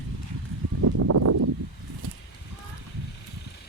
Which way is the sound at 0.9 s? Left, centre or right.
Right.